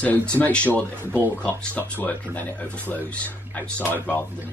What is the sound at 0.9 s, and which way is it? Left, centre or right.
Speech, right.